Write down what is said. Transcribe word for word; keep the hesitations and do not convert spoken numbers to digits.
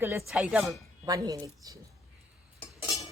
নারকেলের ছাইটা বানিয়ে নিচ্ছি।